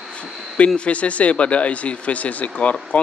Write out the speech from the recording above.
Pin VCC pada IC VCC.